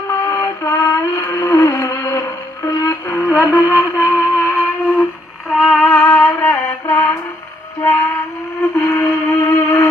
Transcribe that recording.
ไกล ผีเสื้อดวงใจ คราวแรกรัก หวัง